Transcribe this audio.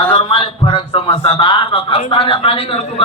जर मला फरक समजतात, अर्धा तास ताण्या ताणी करतो.